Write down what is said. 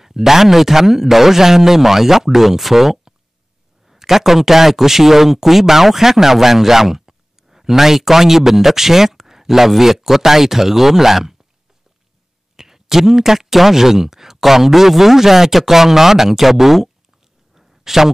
Đá nơi thánh đổ ra nơi mọi góc đường phố. Các con trai của Siôn quý báu khác nào vàng ròng, nay coi như bình đất sét là việc của tay thợ gốm làm. Chính các chó rừng còn đưa vú ra cho con nó đặng cho bú. Song.